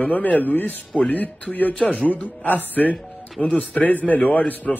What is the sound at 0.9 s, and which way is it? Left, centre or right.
A man's voice, left.